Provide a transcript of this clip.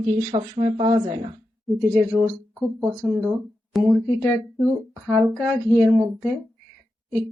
সবসময় পাওয়া যায় না। তিতিরের রোস্ট খুব পছন্দ। মুরগিটা একটু হালকা ঘিয়ের মধ্যে।